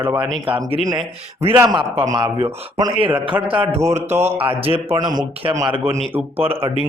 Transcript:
રખડવાની કામગીરીને વિરામ આપવામાં આવ્યો, પણ એ રખડતા ઢોર તો આજે પણ મુખ્ય માર્ગોની ઉપર અડીંગ.